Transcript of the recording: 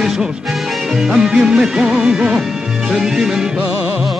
Besos, también me pongo sentimental.